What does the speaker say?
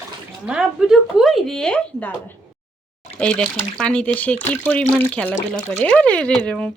আমার আব্বুটা কই রে? দাঁড়া, এই দেখেন পানিতে সে কি পরিমাণ খেলাধুলা করে। আরে রে রে।